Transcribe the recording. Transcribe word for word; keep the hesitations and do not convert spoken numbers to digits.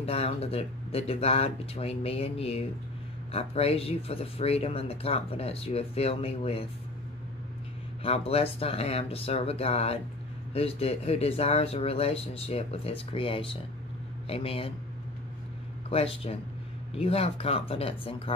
Down to the, the divide between me and you. I praise you for the freedom and the confidence you have filled me with. How blessed I am to serve a God who's de- who desires a relationship with his creation. Amen. Question. Do you have confidence in Christ?